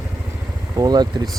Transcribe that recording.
По електриці.